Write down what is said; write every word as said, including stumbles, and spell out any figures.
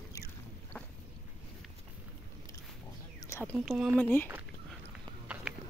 Satung tongma mani.